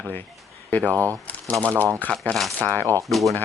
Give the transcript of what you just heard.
เลย เดี๋ยวเรามาลองขัดกระดาษทรายออกดูนะ